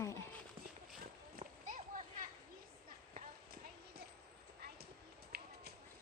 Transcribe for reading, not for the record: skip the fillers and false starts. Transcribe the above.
Bit one not use that. I could use.